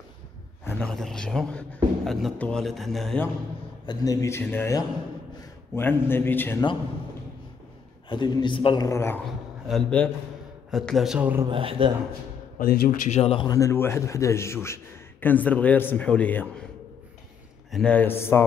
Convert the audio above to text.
هنا غادي نرجعو، عندنا الطواليط هنايا، عندنا بيت هنايا، وعندنا بيت هنا. هذه بالنسبة للربعه، الباب هاد ثلاثة والربعه حداها. غادي نجيو للاتجاه الآخر هنا الواحد وحداه الجوج. كنزرب غير سمحوا لي. هنايا الصالون.